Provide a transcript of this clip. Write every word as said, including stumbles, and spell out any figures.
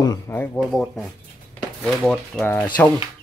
Đấy, vôi bột này, vôi bột và xông.